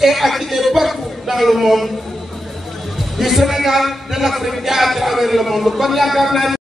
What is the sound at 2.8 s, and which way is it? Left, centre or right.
Music, centre.